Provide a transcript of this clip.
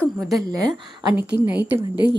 முதல்ல அன்னைக்கு நைட்டு வந்து.